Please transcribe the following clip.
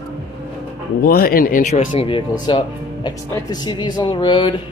What an interesting vehicle. So expect to see these on the road.